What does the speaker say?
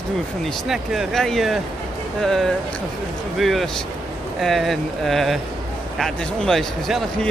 Doen we van die snackerijen gebeurens. En ja, het is onwijs gezellig hier.